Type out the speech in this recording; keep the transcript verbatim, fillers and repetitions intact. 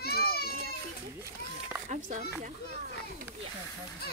I have some, yeah.